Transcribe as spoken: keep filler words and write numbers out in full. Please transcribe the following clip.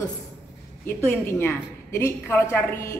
Itu intinya. Jadi kalau cari.